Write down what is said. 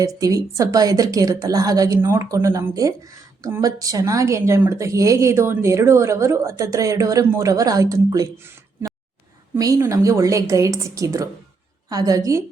ಇರ್ತೀವಿ, ಸ್ವಲ್ಪ ಹೆದರಿಕೆ ಇರುತ್ತಲ್ಲ, ಹಾಗಾಗಿ ನೋಡಿಕೊಂಡು ನಮಗೆ ತುಂಬ ಚೆನ್ನಾಗಿ ಎಂಜಾಯ್ ಮಾಡುತ್ತೆ. ಹೇಗೆ ಇದು ಒಂದು 2.5 ಅವರು, ಹತ್ತತ್ರ 2.5 3 ಅವರ್ ಆಯ್ತು ಅಂದ್ಕೊಳ್ಳಿ. ಮೇಯ್ನು ನಮಗೆ ಒಳ್ಳೆ ಗೈಡ್ ಸಿಕ್ಕಿದ್ರು, ಹಾಗಾಗಿ.